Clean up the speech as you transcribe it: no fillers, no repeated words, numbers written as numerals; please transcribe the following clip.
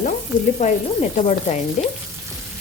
ఉల్లిపాయలు మెత్తబడతాయండి.